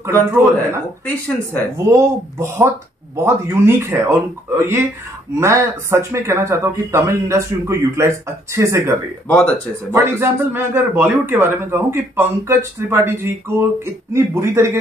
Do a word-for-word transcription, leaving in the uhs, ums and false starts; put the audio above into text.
Control है ना, वो पेशेंस है, वो बहुत बहुत यूनिक है। और ये मैं सच में कहना चाहता हूँ कि तमिल इंडस्ट्री उनको यूटिलाइज अच्छे से कर रही है, बहुत अच्छे से। फॉर एग्जाम्पल मैं अगर बॉलीवुड के बारे में कहूँ कि पंकज त्रिपाठी जी को इतनी बुरी तरीके।